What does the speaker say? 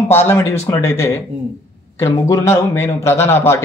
Parliament చూసుకున్నట్టయితే ఇక్కడ ముగ్గురు ఉన్నారు మెయిన్ ప్రధాన పార్టీ.